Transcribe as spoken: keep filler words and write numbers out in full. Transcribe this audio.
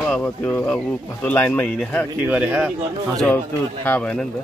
अब त्यो अब ऊ कस्तो लाइनमा हिँडे के गरे त्यो त्यो थाहा भएन नि त।